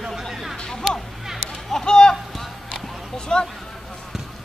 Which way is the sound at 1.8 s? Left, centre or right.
Centre.